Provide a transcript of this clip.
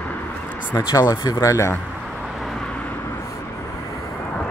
С начала февраля.